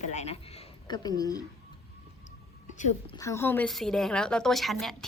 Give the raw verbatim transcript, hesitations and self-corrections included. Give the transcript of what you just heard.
เป็นไรนะ ก็เป็นอย่างนี้ คือทั้งห้องเป็นสีแดงแล้ว แล้วตัวฉันเนี่ย